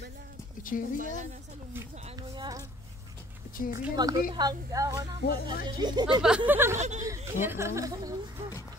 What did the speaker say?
Cherry yan. Sa ano ya. Cherry yan. Maguthang ako na. Oo nga, cherry. Oo.